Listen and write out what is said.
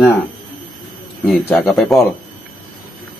Nah, ini cakep pol.